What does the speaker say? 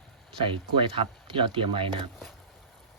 ใส่กล้วยทับที่เราเตรียมไว้นะครับ